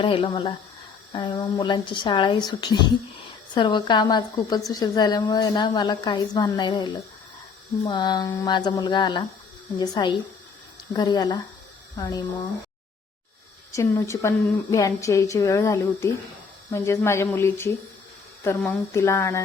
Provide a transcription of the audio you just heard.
राहिलं मला. आणि मग मुलांची शाळाही सुटली. सर्व काम आज खूपच उशीर झाल्यामुळे ना मला काहीच भान नाही राहिलं. मग माझा मुलगा आला, म्हणजे साई घरी आला आणि मग चिन्नूची पण व्हॅनची यायची वेळ झाली होती, म्हणजेच माझ्या मुलीची. तर मग तिला आणायला.